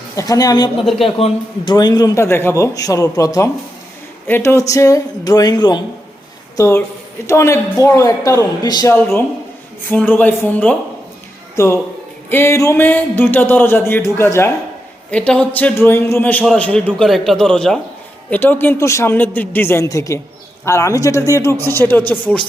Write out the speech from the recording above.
এখানে আমি আপনাদেরকে এখন ড্রয়িং রুমটা দেখাবো। সর্বপ্রথম এটা হচ্ছে ড্রয়িং রুম। তো এটা অনেক বড় একটা রুম, বিশাল রুম, 15 বাই 15। তো এই রুমে দুইটা দরজা দিয়ে ঢুকা যায়। এটা হচ্ছে ড্রয়িং রুমে সরাসরি ঢুকার একটা দরজা, এটাও কিন্তু সামনের ডিজাইন থেকে। আর আমি যেটা দিয়ে ঢুকছি সেটা হচ্ছে ফোর।